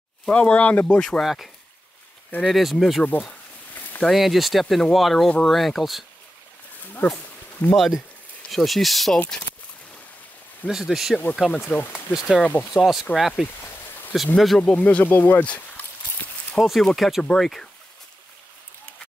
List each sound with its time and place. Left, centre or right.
0.2 s speech: centre
1.2 s speech: centre
3.1 s a sound: left
4.0 s speech: centre
6.9 s speech: left
7.7 s speech: centre
10.7 s speech: centre
11.6 s speech: left
12.1 s speech: centre
14.6 s speech: centre
16.5 s speech: centre